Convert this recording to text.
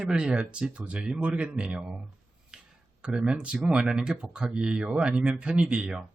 해야 할지 도저히 모르겠네요. 그러면 지금 원하는 게 복학이에요? 아니면 편입이에요?